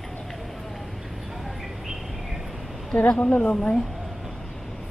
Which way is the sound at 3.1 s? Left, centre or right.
Left.